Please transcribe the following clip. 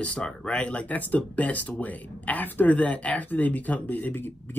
Start, right? Like that's the best way. After that, after they begin